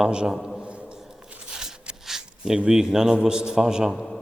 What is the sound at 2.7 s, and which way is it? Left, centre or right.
A man's voice, centre.